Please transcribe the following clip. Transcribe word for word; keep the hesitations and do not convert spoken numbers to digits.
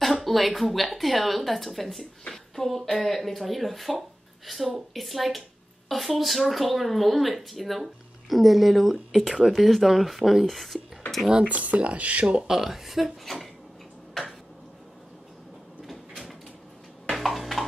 Like what? Hello, that's so fancy. Pour euh, nettoyer le fond. So it's like a full circle moment, you know? The little écrevisse dans le fond ici. C'est vraiment difficile à show off.